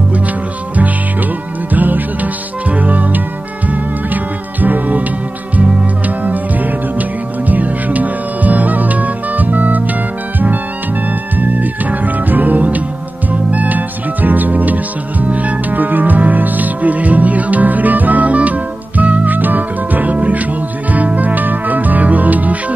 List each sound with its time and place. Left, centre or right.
1.7 s music: right
11.1 s music: right